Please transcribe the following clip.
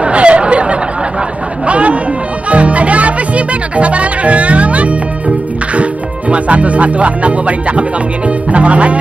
Ada apa sih, Be? Kagak sabaran amat. Cuma satu-satu anak gua paling cakep di kampung ini. Anak orang lain.